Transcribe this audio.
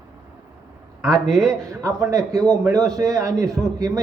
આ દેહ આપણને કેવો મળ્યો છે, આની શું કિંમત?